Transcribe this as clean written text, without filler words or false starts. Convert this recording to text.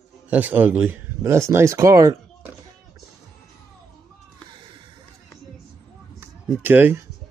That's ugly. But that's a nice card. Okay.